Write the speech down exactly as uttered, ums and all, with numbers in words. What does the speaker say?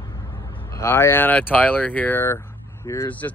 Hi, Anna, Tyler here. Here's just